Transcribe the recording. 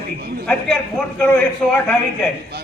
અત્યારે ફોન કરો, 108 આવી જાય.